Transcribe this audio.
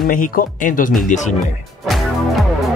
México en 2019.